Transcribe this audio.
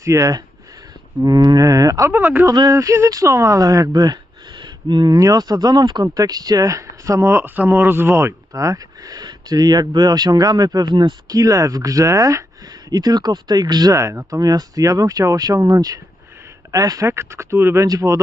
Albo nagrodę fizyczną, ale jakby nieosadzoną w kontekście samorozwoju, tak? Czyli jakby osiągamy pewne skille w grze i tylko w tej grze. Natomiast ja bym chciał osiągnąć efekt, który będzie powodował,